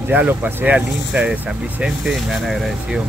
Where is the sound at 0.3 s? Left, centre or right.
Right; by 2.1 s centre.